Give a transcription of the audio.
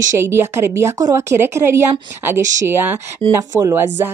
Mbica iria Kareh B akorwo akĩrekereria agĩshare na followers.